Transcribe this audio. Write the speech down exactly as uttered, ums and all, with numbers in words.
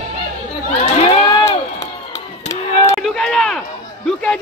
ঢুকে যা, ঢুকে।